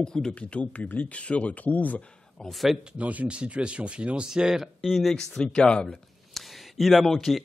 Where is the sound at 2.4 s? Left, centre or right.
Centre.